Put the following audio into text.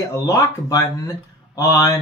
Lock button on.